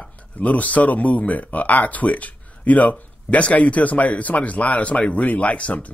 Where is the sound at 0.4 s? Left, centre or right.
Left.